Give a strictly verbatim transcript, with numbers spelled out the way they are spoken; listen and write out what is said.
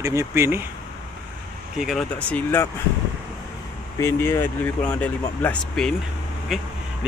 Dia punya paint ni. Okey, kalau tak silap paint dia lebih kurang ada lima belas paint. Okey.